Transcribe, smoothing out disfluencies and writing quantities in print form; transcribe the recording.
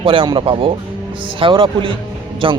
পরে আমরা পাবো শেওড়াফুলি।